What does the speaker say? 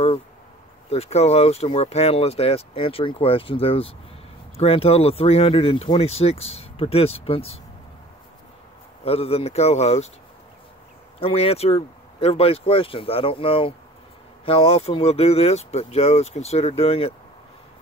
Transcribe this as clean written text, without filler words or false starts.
There's co-host and we're a panelist answering questions. There was a grand total of 326 participants, other than the co-host. And we answer everybody's questions. I don't know how often we'll do this, but Joe has considered doing it.